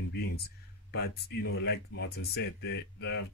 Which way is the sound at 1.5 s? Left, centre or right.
Left.